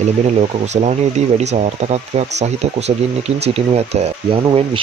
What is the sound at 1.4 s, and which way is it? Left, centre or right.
Speech, right.